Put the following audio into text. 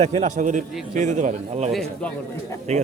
দেখেন, আশা করি পেয়ে যেতে পারেন, আল্লাহ ভরসা। ঠিক আছে।